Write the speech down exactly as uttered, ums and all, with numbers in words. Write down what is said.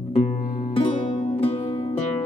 (no speech)